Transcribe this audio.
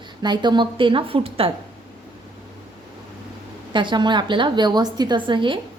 नाहीतर मग ते ना फुटतात. त्याच्यामुळे आपल्याला व्यवस्थित असं हे.